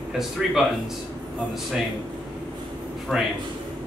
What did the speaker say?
Has three buttons on the same frame.